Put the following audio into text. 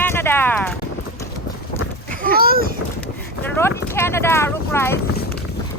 Canada. The road in Canada look like.